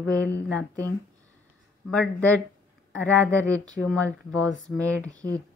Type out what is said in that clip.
Availed nothing, but that rather a tumult was made. He